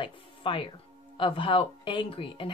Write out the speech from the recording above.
Like fire of how angry and